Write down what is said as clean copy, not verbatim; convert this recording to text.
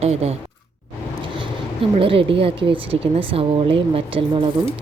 ഇത്. നമ്മൾ റെഡിയാക്കി വെച്ചിരിക്കുന്ന സവോളയും വറ്റൽമുളകും.